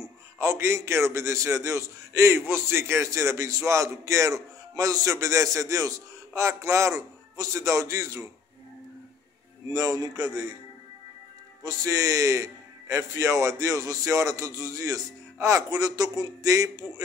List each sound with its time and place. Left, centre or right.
0.4 s a man's voice: right
9.7 s a man's voice: right
11.6 s a man's voice: right